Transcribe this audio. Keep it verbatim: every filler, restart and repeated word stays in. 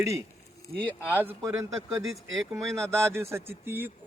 ही आजपर्यंत कधीच एक महिना दहा दिवसाची ती.